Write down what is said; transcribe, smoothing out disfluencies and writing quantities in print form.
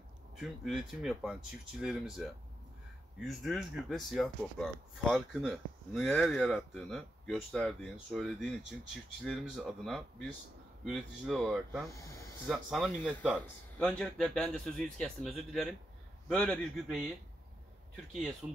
Tüm üretim yapan çiftçilerimize %100 gübre siyah toprağın farkını, neler yarattığını gösterdiğin, söylediğin için çiftçilerimizin adına biz üreticiler olaraktan sana minnettarız. Öncelikle ben de sözünüzü kestim, özür dilerim. Böyle bir gübreyi Türkiye'ye sunduğu